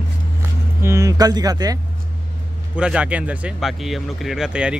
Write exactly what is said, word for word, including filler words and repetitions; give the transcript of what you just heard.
कल दिखाते हैं पूरा जाके अंदर से। बाकी हम लोग क्रिकेट का तैयारी।